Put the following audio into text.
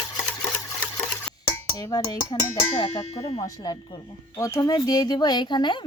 এবার এইখানে দেখো এক এক করে মশলা অ্যাড করব। প্রথমে দিয়ে দিব এইখানে।